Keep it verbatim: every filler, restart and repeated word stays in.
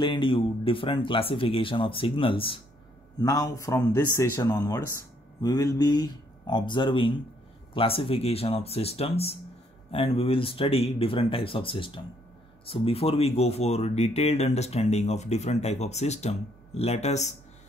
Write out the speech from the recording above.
Explained you different classification of signals. Now from this session onwards, we will be observing classification of systems and we will study different types of system. So before we go for detailed understanding of different type of system, let us